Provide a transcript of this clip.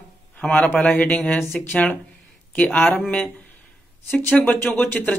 हमारा पहला हेडिंग है शिक्षण के आरंभ में शिक्षक बच्चों को चित्र।